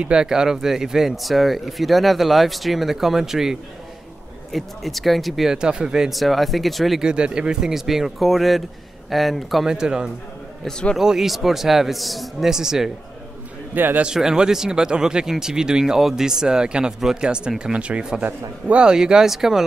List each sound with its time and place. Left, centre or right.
0.0 s speech: centre
5.6 s speech: centre
7.0 s speech: centre
9.7 s speech: centre
13.7 s a man's voice: right
14.0 s speech: centre